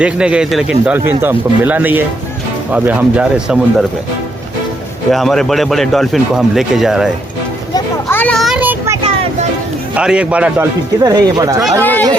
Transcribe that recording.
देखने गए थे, लेकिन डॉल्फिन तो हमको मिला नहीं है। अभी हम जा रहे हैं समुंदर पे। ये हमारे बड़े बड़े डॉल्फिन को हम लेके जा रहे हैं। देखो, और एक बड़ा डॉल्फिन। और एक बड़ा डॉल्फिन किधर है? ये बड़ा, अरे ये।